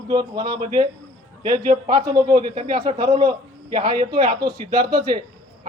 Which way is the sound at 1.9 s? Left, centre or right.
Centre.